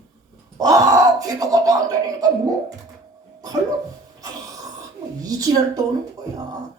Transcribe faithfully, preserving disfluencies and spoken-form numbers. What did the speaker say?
아, 기도가 또 안 되니까 뭐 칼로 뭐 이지랄 떠는 거야.